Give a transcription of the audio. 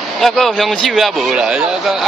那个乡手也无啦，啊。